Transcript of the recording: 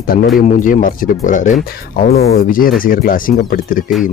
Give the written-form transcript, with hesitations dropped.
தன்னுடைய மூஞ்சியை மறைச்சிட்டு போகிறாரு. அவ்வளோ விஜய் ரசிகர்களை அசிங்கப்படுத்திருக்கு.